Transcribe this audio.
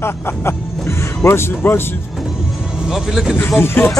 I'll be looking at the wrong parts.